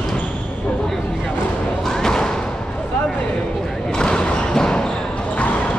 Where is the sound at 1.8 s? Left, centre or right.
Centre.